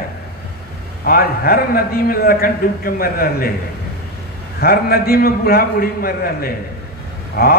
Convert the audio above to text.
आज हर नदी में लड़कन डूब के मर रहले है, हर नदी में बूढ़ा बूढ़ी मर रहले है।